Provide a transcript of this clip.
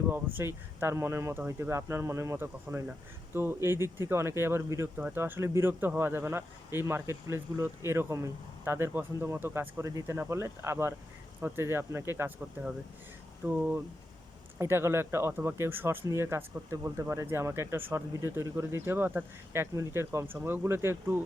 অবশ্যই তার মনের মতো হইতে হবে, আপনার মনের মতো কখনোই না। তো এই দিক থেকে অনেকেই আবার বিরক্ত হয়। তো আসলে বিরক্ত হওয়া যাবে না, এই মার্কেট প্লেসগুলো এরকমই, তাদের পছন্দ মতো কাজ করে দিতে না পারলে আবার হচ্ছে যে আপনাকে কাজ করতে হবে। তো এটা গেল একটা। অথবা কেউ শর্টস নিয়ে কাজ করতে বলতে পারে যে আমাকে একটা শর্টস ভিডিও তৈরি করে দিতে হবে, অর্থাৎ 1 মিনিটের কম সময়, ওগুলোতে একটু।